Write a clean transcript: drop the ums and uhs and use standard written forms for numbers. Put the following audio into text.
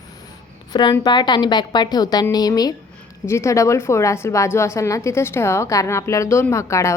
Front part आणि back part ठेवताना नेहमी जिथं डबल फोल्ड असेल, बाजू असेल ना, तिथंच ठेवावं, कारण आपल्याला दोन भाग काढावे.